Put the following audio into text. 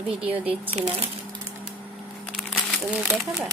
Video দিচ্ছি না, তুমি দেখাবা?